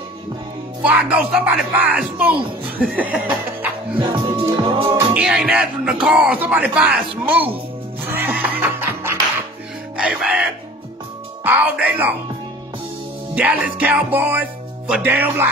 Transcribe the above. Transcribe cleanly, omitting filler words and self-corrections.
Before I go, somebody find Smooth. He ain't answering the call. Somebody find Smooth. Hey, man. All day long. Dallas Cowboys for damn life.